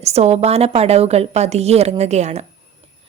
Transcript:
സോപാന പടവുകൾ പതിയെ ഇറങ്ങുകയാണ്.